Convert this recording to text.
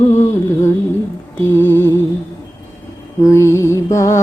ললিতে। ওই।